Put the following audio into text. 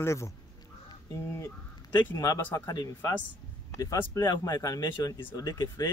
Level? In taking Malaba Soccer Academy first, the first player whom I can mention is Odeke Fred.